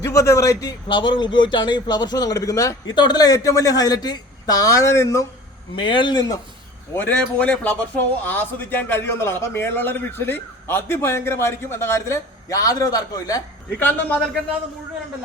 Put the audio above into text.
20 variety ഫ്ലവറുകൾ ഉപയോഗിച്ചാണ് ഈ flower show സംഘടിപ്പിക്കുന്നത്. ഈ തോട്ടത്തിലെ ഏറ്റവും വലിയ ഹൈലൈറ്റ് താഴെ നിന്നും മേളിൽ നിന്നും ഒരേപോലെ ഫ്ലവർ ഷോ ആസ്വദിക്കാൻ കഴിയുമെന്നുള്ളതാണ്. അപ്പൊ മേളിലുള്ള ഒരു വിഷ്വലി അതിഭയങ്കരമായിരിക്കും എന്ന കാര്യത്തിൽ യാതൊരു തർക്കവും ഇല്ല. ഈ കാണുന്ന മതിൽക്കെട്ടിനകത്ത് മുഴുവൻ ഉണ്ടല്ലോ.